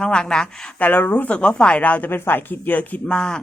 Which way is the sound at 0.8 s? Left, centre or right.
Left.